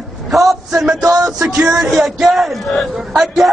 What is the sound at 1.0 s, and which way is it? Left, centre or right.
Music, right.